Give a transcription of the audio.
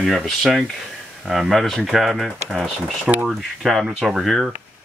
You have a sink, a medicine cabinet, some storage cabinets over here.